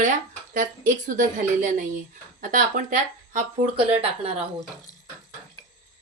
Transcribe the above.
त्यात एक सुद्धा झालेल्या नाही आहे. आता आपण त्यात हा फूड कलर टाकणार आहोत.